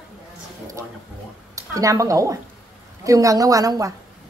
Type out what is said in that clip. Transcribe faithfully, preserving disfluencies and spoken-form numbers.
Chị Nam vẫn ngủ à? Kêu Ngân nó qua nó không qua.